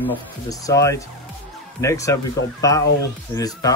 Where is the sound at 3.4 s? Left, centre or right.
Centre.